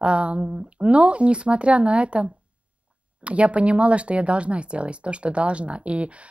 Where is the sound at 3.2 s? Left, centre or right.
Right.